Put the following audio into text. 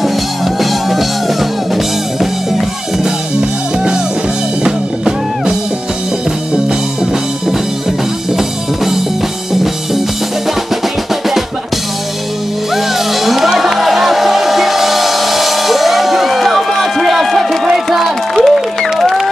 唔該晒大家，Thank you，Thank you so much. We had such a great time.